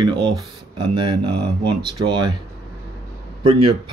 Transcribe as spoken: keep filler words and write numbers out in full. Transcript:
It off, and then uh, once dry, bring your